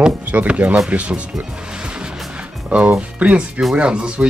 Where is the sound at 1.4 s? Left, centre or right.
Right.